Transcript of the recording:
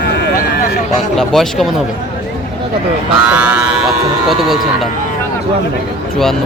পাকড়া। বয়স কেমন হবে? 5-6 মাস। কত বলছেন দাম? 54।